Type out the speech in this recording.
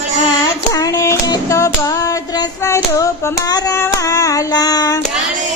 જાણે એ તો ભદ્ર સ્વરૂપ મારા વાલા. જાણે.